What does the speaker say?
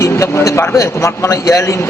Income করতে পারবে? তোমার মানে ইয়ারলি।